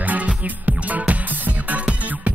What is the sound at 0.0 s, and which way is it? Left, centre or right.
Music, right.